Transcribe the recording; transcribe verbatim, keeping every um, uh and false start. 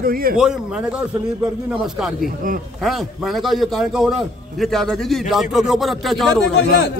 वो मैंने कहा संदीप गर्ग जी नमस्कार जी, हैं। मैंने कहा ये काहे का हो रहा है? ये कह रहा कि जी डॉक्टरों के ऊपर अत्याचार हो रहा है।